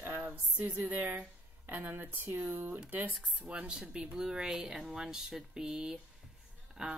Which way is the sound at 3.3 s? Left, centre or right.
Right.